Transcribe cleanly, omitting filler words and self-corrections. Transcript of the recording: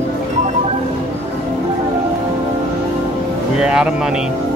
We are out of money.